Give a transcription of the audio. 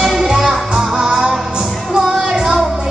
Waray.